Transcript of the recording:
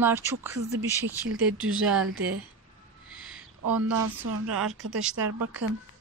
Bunlar çok hızlı bir şekilde düzeldi. Ondan sonra arkadaşlar bakın.